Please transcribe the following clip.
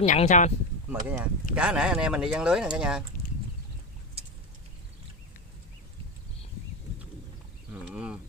Nhận sao anh? Mời cả nhà. Cá nãy anh em mình đi giăng lưới nè cả nhà.